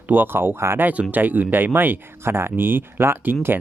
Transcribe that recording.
ตัวเขาหาได้สนใจอื่นใดไม่ ขณะนี้ละทิ้งแขน